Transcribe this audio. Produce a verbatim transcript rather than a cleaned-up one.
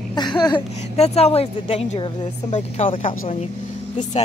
That's always the danger of this. Somebody could call the cops on you. This side.